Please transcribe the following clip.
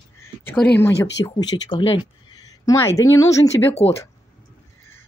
Скорее, моя психусечка, глянь. Май, да не нужен тебе кот.